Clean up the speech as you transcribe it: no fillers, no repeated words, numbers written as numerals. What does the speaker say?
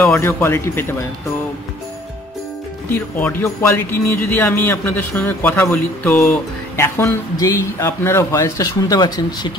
Audio quality পেতে পারেন। তো এটির অডিও কোয়ালিটি নিয়ে যদি আমি আপনাদের সঙ্গে কথা বলি, তো এখন যেই আপনারা ভয়েসটা শুনতে পাচ্ছেন সেটি